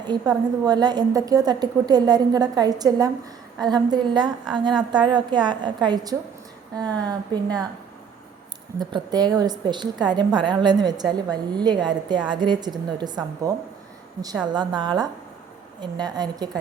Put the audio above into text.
ഈ പറഞ്ഞതുപോലെ എന്തൊക്കെയോ തട്ടിക്കൂട്ടി എല്ലാവരും കൂടെ കഴിച്ചെല്ലാം അൽഹംദുലില്ലാ അങ്ങനെ അത്താഴമൊക്കെ കഴിച്ചു. പിന്നെ ഇന്ന് പ്രത്യേക ഒരു സ്പെഷ്യൽ കാര്യം പറയാനുള്ളതെന്ന് വെച്ചാൽ വലിയ കാര്യത്തെ ആഗ്രഹിച്ചിരുന്ന ഒരു സംഭവം ഇൻഷാ അള്ളാ നാളെ എനിക്ക്.